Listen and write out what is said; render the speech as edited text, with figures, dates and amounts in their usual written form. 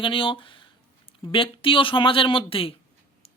ব্যক্তি ও সমাজের মধ্যে।